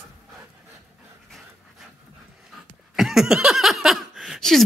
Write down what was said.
She's